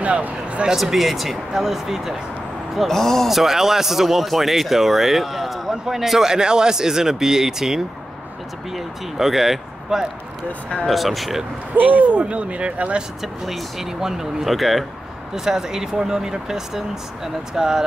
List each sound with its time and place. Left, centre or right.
0.0 s speech: right
0.7 s speech: centre
2.9 s speech: centre
3.3 s speech: centre
11.7 s speech: right
13.2 s speech: centre
14.5 s speech: centre
15.3 s speech: centre